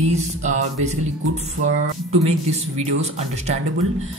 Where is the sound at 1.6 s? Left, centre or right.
Centre.